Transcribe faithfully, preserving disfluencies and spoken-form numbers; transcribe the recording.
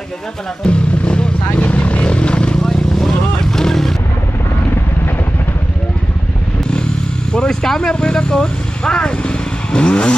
Puro scammer po yun ang coach. Bye!